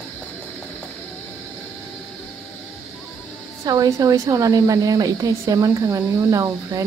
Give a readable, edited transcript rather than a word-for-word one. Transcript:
सावै सावै सावनानै माने आंना इथा एसे मोनखांनायनि उनाव ओमफ्राय।